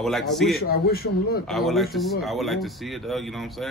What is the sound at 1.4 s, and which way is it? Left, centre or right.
Speech, centre.